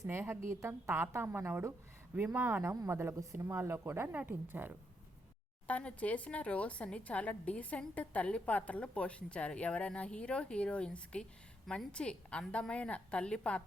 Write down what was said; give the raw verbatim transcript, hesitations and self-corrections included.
స్నేహగీతం, తాత మనవడు, విమానం మొదలగు సినిమాల్లో కూడా నటించారు. తను చేసిన రోల్స్ అన్ని చాలా డీసెంట్ తల్లి పాత్రలు పోషించారు. ఎవరైనా హీరో హీరోయిన్స్కి మంచి అందమైన తల్లి పాత్ర.